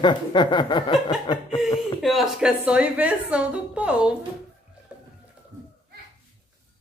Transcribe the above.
Eu acho que é só invenção do povo.